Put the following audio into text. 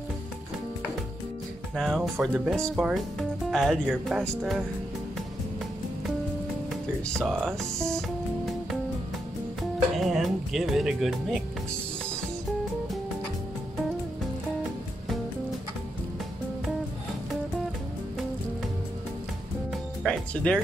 Now for the best part, add your pasta to your sauce and give it a good mix. Right, so there.